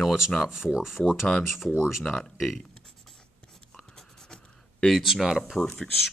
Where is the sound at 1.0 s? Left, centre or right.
Centre.